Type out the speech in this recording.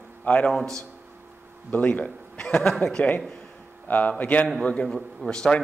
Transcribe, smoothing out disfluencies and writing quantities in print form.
I don't believe it. Okay? Again, we're starting.